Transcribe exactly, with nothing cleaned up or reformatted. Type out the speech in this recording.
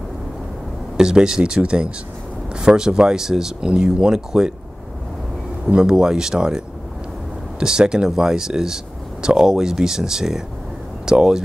It's basically two things. The first advice is when you want to quit, remember why you started. The second advice is to always be sincere, to always